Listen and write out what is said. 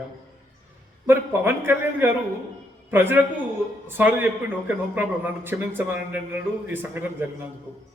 మరి పవన్ కళ్యాణ్ గారు ప్రజలకు సారీ చెప్పిండు, okay no problem, నన్ను క్షమించమని అన్నాడు ఈ సంఘటన జరిగినందుకు.